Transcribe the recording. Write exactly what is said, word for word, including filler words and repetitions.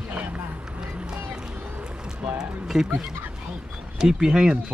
Keep your, keep your hand.